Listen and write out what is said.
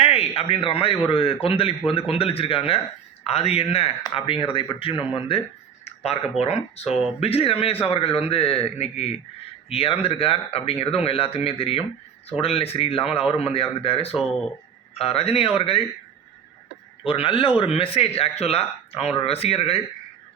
ஏய் அப்படின்ற மாதிரி ஒரு கொந்தளிப்பு வந்து கொந்தளிச்சிருக்காங்க. அது என்ன அப்படிங்கிறதை பற்றியும் நம்ம வந்து பார்க்க போகிறோம். ஸோ பிஜிலி ரமேஷ் அவர்கள் வந்து இன்னைக்கு இறந்துருக்கார் அப்படிங்கிறது உங்கள் எல்லாத்துக்குமே தெரியும். ஸோ உடல்நிலை சரியில்லாமல் அவரும் வந்து இறந்துட்டார். ஸோ ரஜினி அவர்கள் ஒரு நல்ல ஒரு மெசேஜ் ஆக்சுவலாக அவங்களோட ரசிகர்கள்.